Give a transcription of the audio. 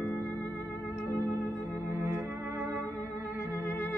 (no speech)